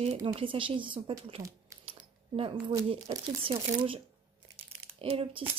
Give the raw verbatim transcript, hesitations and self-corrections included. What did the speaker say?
Donc les sachets, ils y sont pas tout le temps. Là, vous voyez la petite cire rouge et le petit